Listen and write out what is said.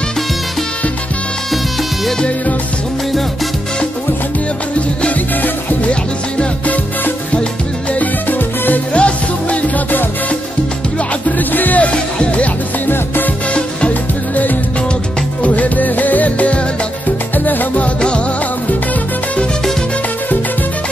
يا دايرة الصمينة والحنية برجلي حيي على زينة خايف الليل يدوك. دايرة الصمي كدر مقلوعة في الرجلين حيي على زينة خايف الليل يدوك. وهلا هلا هلا مدام.